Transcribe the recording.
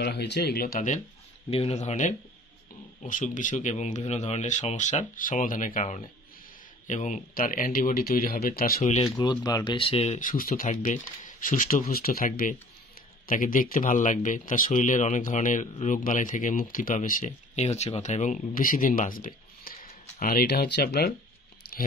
করা হয়েছে এগুলো তাদের বিভিন্ন ধরনের অসুখ বিসুখ এবং বিভিন্ন ধরনের সমস্যার সমাধানের কারণে, এবং তার অ্যান্টিবডি তৈরি হবে, তার শরীরের গ্রোথ বাড়বে, সে সুস্থ থাকবে, সুস্থ পুষ্ট থাকবে, তাকে দেখতে ভালো লাগবে, তার শরীরের অনেক ধরনের রোগ বালাই থেকে মুক্তি পাবে সে, এই হচ্ছে কথা, এবং বেশি দিন বাঁচবে। আর এটা হচ্ছে আপনার।